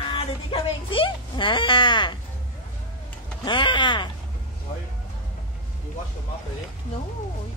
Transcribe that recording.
Daddy coming, see? Ah. Ah. Why you wash your mouth already? No.